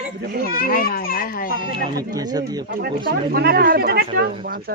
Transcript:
আমি কেঁচা দিয়ে পরশু দিন।